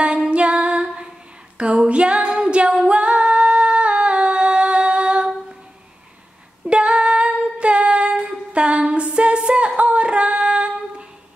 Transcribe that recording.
Tanya, kau yang jawab. Dan tentang seseorang.